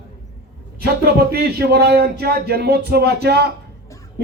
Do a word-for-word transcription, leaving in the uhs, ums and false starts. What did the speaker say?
छत्रपती शिवरायांच्या जन्मोत्सवाच्या.